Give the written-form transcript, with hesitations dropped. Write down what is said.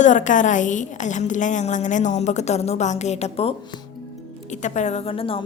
തുറക്കാറായി. അൽഹംദുലില്ലാ, ഞങ്ങളങ്ങനെ നോമ്പൊക്കെ തുറന്നു. ബാങ്ക് കേട്ടപ്പോൾ ഈത്തപ്പഴമൊക്കെ കൊണ്ട് നോമ്പ്.